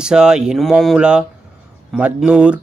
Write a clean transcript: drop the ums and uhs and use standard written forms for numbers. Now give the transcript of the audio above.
Enumamula, Madnoor.